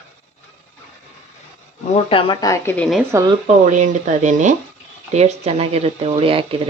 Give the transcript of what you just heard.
3 tomato ಹಾಕಿದ್ದೀನಿ. ಸ್ವಲ್ಪ ಹುಳಿ ಹಿಂಡ್ತಾ ಇದ್ದೀನಿ. ಟೇಸ್ಟ್ ಚೆನ್ನಾಗಿರುತ್ತೆ ಹುಳಿ ಹಾಕಿದರೆ.